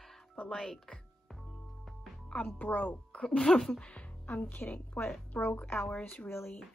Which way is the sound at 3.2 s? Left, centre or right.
Centre.